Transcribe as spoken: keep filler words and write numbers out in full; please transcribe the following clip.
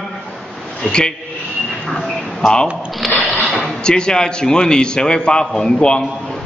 ？OK，好，接下来请问你谁会发红光？